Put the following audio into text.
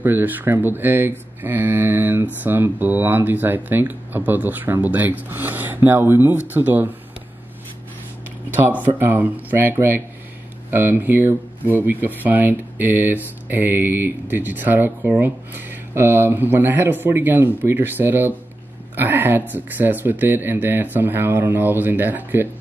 There's scrambled eggs and some blondies, I think, above those scrambled eggs. Now we move to the top frag rack. Here what we could find is a digitata coral. When I had a 40-gallon breeder setup, I had success with it, and then somehow, I don't know, I wasn't that good.